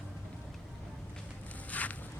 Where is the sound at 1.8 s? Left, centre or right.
Left.